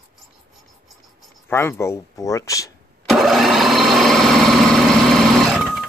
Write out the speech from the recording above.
Primer bulb works.